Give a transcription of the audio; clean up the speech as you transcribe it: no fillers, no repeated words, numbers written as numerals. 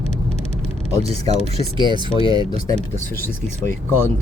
Odzyskał wszystkie swoje dostępy do wszystkich swoich kont.